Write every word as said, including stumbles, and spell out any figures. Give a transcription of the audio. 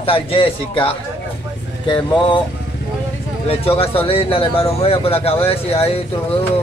Tal Jessica quemó, le echó gasolina al hermano mío por la cabeza y ahí tuvo.